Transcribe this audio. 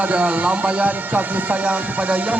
Ada lambaian kasih sayang kepada Yang.